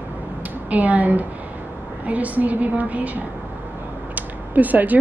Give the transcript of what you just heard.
And I just need to be more patient. Besides your